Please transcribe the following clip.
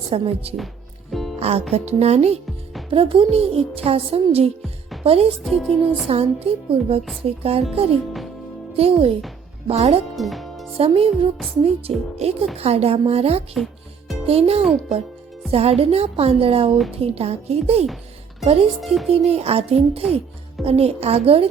સમજ્યું. આ ઘટનાને પ્રભુની ઈચ્છા સમજી પરિસ્થિતિનો શાંતિપૂર્વક સ્વીકાર કરી તેઓએ બાળકને સમી વૃક્ષ નીચે એક ખાડામાં રાખી તેના ઉપર ઝાડના પાંદડાઓથી ઢાંકી દઈ પરિસ્થિતિને આધીન થઈ અને આગળ.